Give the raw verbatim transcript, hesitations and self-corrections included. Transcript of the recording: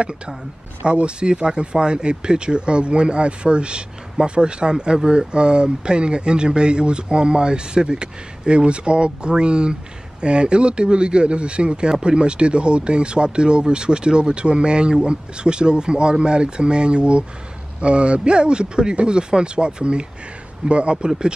Second time. I will see if I can find a picture of when I first, my first time ever um, painting an engine bay. It was on my Civic. It was all green and it looked really good. It was a single cam. I pretty much did the whole thing, swapped it over, switched it over to a manual, um, switched it over from automatic to manual. Uh, yeah, it was a pretty, it was a fun swap for me. But I'll put a picture.